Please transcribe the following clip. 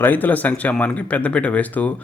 రైతుల సంక్షేమానికి పెద్దపీట వేస్తూ.